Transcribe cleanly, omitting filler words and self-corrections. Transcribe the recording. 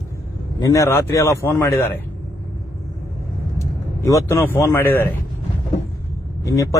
ನಿನ್ನೆ ರಾತ್ರಿ ಎಲ್ಲ ಫೋನ್ ಮಾಡಿದ್ದಾರೆ, ಇವತ್ತು ಫೋನ್ ಮಾಡಿದ್ದಾರೆ. ಇನ್ನು.